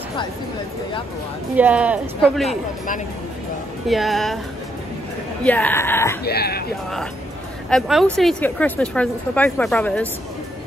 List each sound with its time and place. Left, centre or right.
1.6 s speech: centre
3.8 s speech: centre
5.4 s speech: centre
6.2 s speech: left
7.7 s speech: centre